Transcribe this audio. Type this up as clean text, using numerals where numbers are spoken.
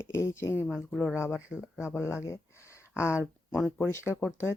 এই চিংড়ি মাছগুলো রাবার রাবার লাগে আর অনেক পরিষ্কার করতে হয়।